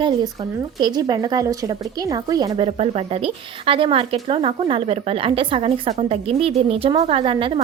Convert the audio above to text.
తీసుకున్నాను. కేజీ బెండకాయలు వచ్చేటప్పటికి నాకు 80 రూపాయలు పడ్డది. అదే మార్కెట్లో నాకు 40 రూపాయలు, అంటే సగానికి సగం తగ్గింది. ఇది నిజమో కాదన్నది.